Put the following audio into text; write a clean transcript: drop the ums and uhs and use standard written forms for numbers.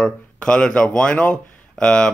Colors of vinyl.